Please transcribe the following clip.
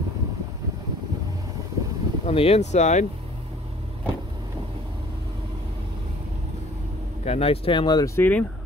On the inside, got nice tan leather seating.